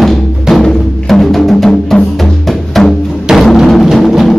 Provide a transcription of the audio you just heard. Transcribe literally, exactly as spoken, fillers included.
(no speech)